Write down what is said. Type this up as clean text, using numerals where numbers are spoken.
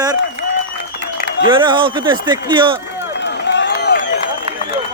Yöre halkı destekliyor.